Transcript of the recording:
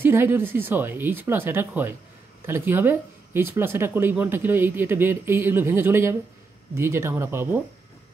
Hydrolysis হয়, H plus attack হয়, তাহলে কী হবে? H plus attack করলে এই বন্ডটা কী হবে? এগুলো ভেঙে চলে যাবে, দিয়ে যেটা আমরা পাবো।